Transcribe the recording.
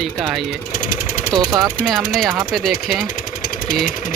तरीका है ये। तो साथ में हमने यहाँ पे देखें कि।